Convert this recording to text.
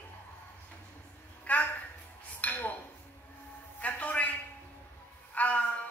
Как ствол, который